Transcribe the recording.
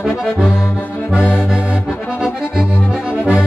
(no speech)